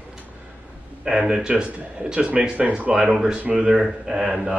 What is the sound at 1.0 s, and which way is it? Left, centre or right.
Speech, right.